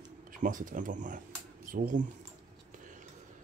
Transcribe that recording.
Ich mache es jetzt einfach mal so rum.